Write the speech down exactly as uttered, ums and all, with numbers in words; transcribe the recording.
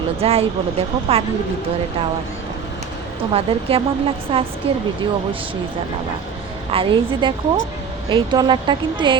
যাই বলো, দেখো পানির ভিতরে টাওয়ারটা। তোমাদের কেমন লাগছে আজকের ভিডিও অবশ্যই জানাবা। আর এই যে দেখো, এই ট্রলারটা কিন্তু।